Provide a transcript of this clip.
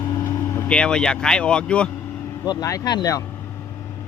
แกว่าอยากขายออกอยู่ รถหลายคันแล้ว